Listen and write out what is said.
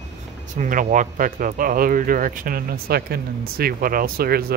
So I'm gonna walk back the other direction in a second and see what else there is.